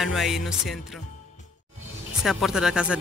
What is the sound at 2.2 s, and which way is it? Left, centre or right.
Speech, centre.